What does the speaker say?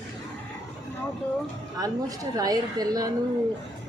ಹೌದು. ಆಲ್ಮೋಸ್ಟ್ ರಾಯರದೆಲ್ಲನೂ.